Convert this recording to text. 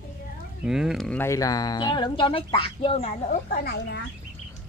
Ừ, đây là treo đựng cho nó tạt vô nè, nó ướt cái này nè.